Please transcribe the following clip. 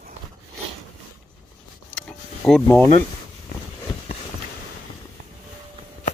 Good morning.